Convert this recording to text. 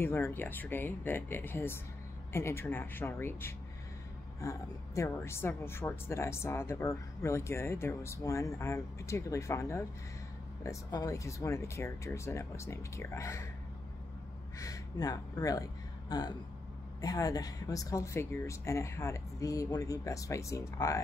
We learned yesterday that it has an international reach. There were several shorts that I saw that were really good. There was one I'm particularly fond of. That's only because one of the characters in it was named Kira. No, really. It was called Figures, and it had one of the best fight scenes I